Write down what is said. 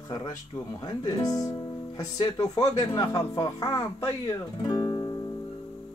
خرجته مهندس، حسيته فوق النخل فرحان طير.